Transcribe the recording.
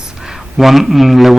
One level.